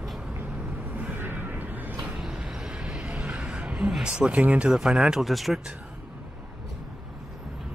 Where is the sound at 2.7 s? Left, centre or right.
Centre.